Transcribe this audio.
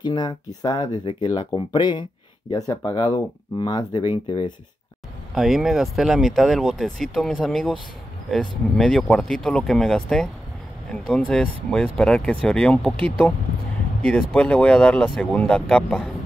Quizá desde que la compré ya se ha apagado más de 20 veces. Ahí me gasté la mitad del botecito, mis amigos. Es medio cuartito lo que me gasté. Entonces voy a esperar que se oríe un poquito y después le voy a dar la segunda capa.